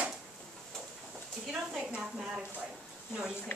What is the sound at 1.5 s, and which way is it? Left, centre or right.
Speech, centre.